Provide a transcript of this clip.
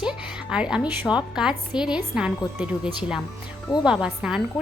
আর আমি সব কাজ সেরে স্নান করতে ঢুকেছিলাম। ও বাবা, স্নান করে।